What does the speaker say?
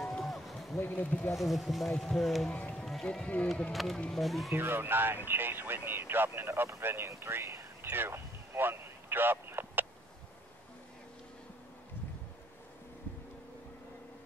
Linking it together with some nice turns into the mini money. 09, Chase Whitney dropping into upper venue in 3, 2, 1, drop.